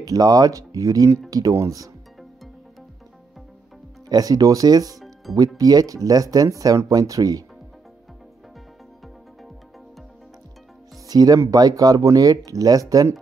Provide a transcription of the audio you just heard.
Large urine ketones. Acidosis with pH less than 7.3. Serum bicarbonate less than